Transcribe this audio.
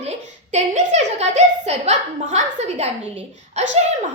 त्यांनीच या जगातील सर्वात महान संविधान लिहिले. असे हे.